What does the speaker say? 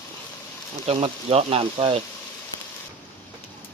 เราจั่งมาเหยาะน้ำใส่